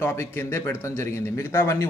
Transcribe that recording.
Topic కిందే పెడతాం జరిగింది. మిగతావన్నీ.